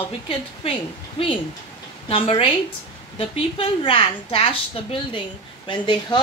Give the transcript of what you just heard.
Wicked queen. Number 8. The people ran dash the building when they heard.